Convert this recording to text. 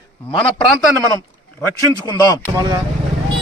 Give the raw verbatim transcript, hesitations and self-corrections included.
మన ప్రాంతాన్ని మనం రక్షించుకుందాం.